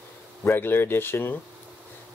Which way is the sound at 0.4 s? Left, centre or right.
Left.